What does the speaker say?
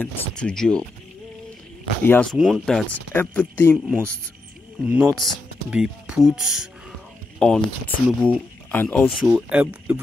To jail. He has warned that everything must not be put on Tinubu and also.